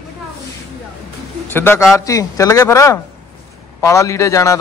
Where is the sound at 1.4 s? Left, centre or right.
Centre.